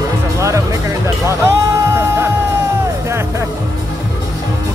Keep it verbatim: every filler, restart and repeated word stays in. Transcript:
There's a lot of liquor in that bottle.